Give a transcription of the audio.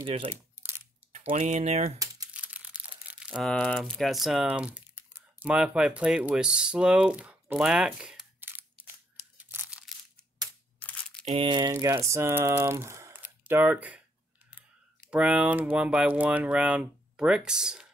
There's like 20 in there. Got some modified plate with slope, black, and got some dark brown 1x1 round bricks.